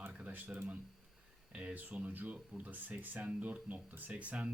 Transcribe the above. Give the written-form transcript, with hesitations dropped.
Arkadaşlarımın sonucu burada 84.84.